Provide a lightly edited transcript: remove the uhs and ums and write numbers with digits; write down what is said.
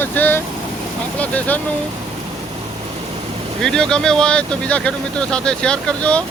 છે આપણા થ્રેસરનું. વિડીયો ગમે હોય તો બીજા ખેડૂત મિત્રો સાથે શેર કરજો.